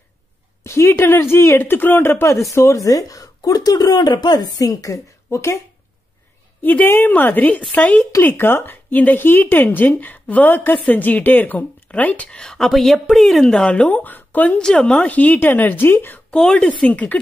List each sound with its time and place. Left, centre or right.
0.7 s speech: left
2.5 s speech: left
6.6 s a woman's voice: left
8.2 s a woman's voice: left
12.3 s speech: centre
13.8 s a woman's voice: left
14.6 s a woman's voice: centre; by 16.2 s left
16.3 s a woman's voice: centre